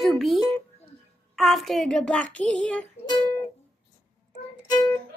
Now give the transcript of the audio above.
To B after the black king here.